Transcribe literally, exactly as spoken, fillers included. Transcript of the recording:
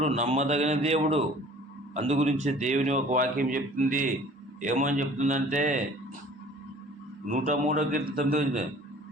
నమ్మదగిన దేవుడు. అందుగురించి దేవుని ఒక వాక్యం చెప్తుంది. ఏమని చెప్తుందంటే, నూట మూడో కీర్తన తొమ్మిదో.